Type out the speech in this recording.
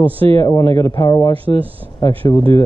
We'll see when I go to power wash this. Actually, we'll do